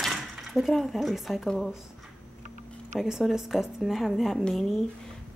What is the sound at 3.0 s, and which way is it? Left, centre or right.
Speech, centre.